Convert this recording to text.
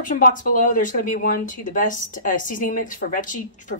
Description box below, there's going to be one to the best seasoning mix for veggie